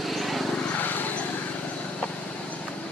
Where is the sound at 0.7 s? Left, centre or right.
Left.